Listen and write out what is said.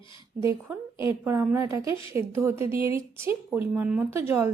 দেখুন, এরপর আমরা এটাকে সেদ্ধ হতে দিয়ে দিচ্ছি পরিমাণ মতো জল।